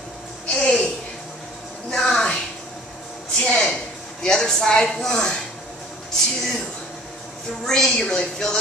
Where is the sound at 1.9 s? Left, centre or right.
Centre.